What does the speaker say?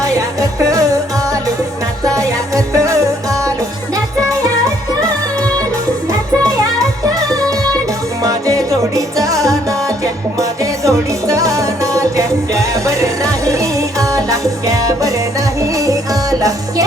अथ आलो, नाचाया अथ आलो. नाचाया आलो, नाचाया आलो. माझे जोडीचा नाच्या, माझे जोडीचा नाच्या, कॅबर नाही आला, कॅबर नाही आला.